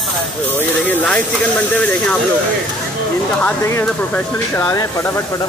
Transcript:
और ये देखिए लाइव चिकन बनते हुए देखें आप लोग, इनका हाथ देखें जैसे प्रोफेशनली चला रहे हैं फटाफट फटाफट।